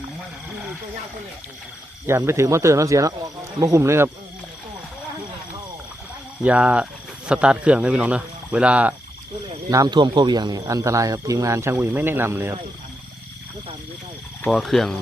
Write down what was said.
ย่านไปถืกมอเตอร์เนาะเสี่ยเนาะ บ่คุ้มเลยครับ อย่าสตาร์ทเครื่องเลยพี่น้องเนาะ เวลาน้ำท่วมขั้วเหวี่ยงนี่อันตรายครับ ทีมงานช่างอุ้ยไม่แนะนำเลยครับ เพราะว่าเครื่อง